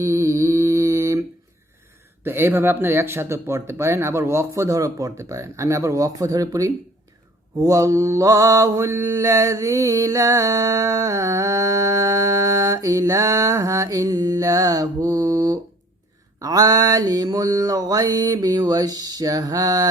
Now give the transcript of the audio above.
তো এইভাবে আপনার একসাথে পড়তে পারেন, আবার ওয়াকফ ধরে পড়তে পারেন। আমি আবার ওয়াকফ ধরে পড়ি। হুয়াল্লাহুল্লাযী লা ইলাহা ইল্লা হু আলিমুল গায়বি ওয়াশ।